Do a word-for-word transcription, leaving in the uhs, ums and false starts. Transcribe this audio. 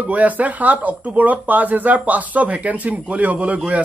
গৈ আছে। সাত অক্টোবৰত পাঁচ হেজাৰ পাঁচশ ভেকেঞ্চি মুকলি হ'বলৈ গৈ আছে।